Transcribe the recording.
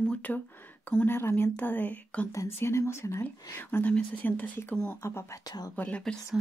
Mucho como una herramienta de contención emocional. Uno también se siente así como apapachado por la persona.